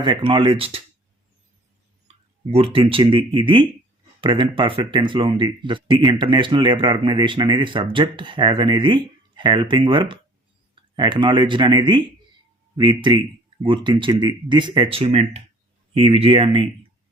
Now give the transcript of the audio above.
Acknowledged, గుర్తించింది. ఇది present perfect టెన్స్లో ఉంది. The International Labour Organization అనేది సబ్జెక్ట్, హ్యాజ్ అనేది helping verb, acknowledged అనేది V3, గుర్తించింది. This achievement, ఈ విజయాన్ని.